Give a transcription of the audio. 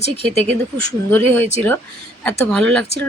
খেতে কিন্তু খুব সুন্দরই হয়েছিল, এত ভালো লাগছিল।